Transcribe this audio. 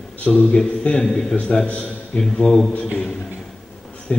So they'll get thin because that's in vogue to be thin.